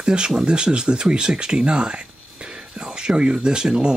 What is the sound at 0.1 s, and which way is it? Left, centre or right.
Speech, right.